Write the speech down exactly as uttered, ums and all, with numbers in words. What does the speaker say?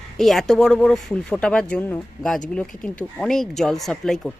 এই এত বড় বড় ফুল ফোটাবার জন্য গাছগুলোকে কিন্তু অনেক জল সাপ্লাই করতে।